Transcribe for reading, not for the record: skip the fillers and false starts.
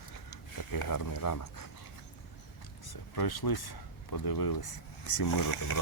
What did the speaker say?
Такий гарний ранок. Все, пройшлись, подивились. Всім миру, добра.